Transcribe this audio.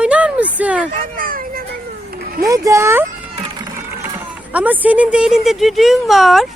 Oynar mısın? Ben oynamam. Neden? Ama senin de elinde düdüğün var.